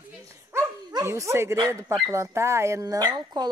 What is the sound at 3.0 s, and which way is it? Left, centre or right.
Speech, right.